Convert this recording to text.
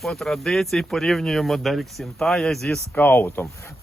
По традиції порівнюю модель Ксінтая зі скаутом.